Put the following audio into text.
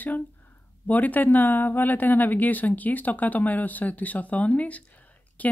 Μπορείτε να βάλετε ένα navigation key στο κάτω μέρος της οθόνης.